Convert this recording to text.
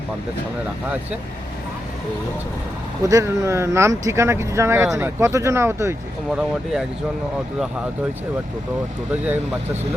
পাম্পের সামনে রাখা আছে। এই হচ্ছে ঘটনা। ওদের নাম ঠিকানা কিছু জানা গেছে না? না, না, কিছু কতজন আহত হয়েছে? মোটামুটি একজন অতটা আহত হয়েছে। এবার টোটো যে একজন বাচ্চা ছিল।